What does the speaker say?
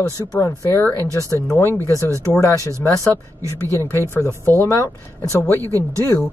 Was super unfair and just annoying because it was DoorDash's mess up. You should be getting paid for the full amount. And so what you can do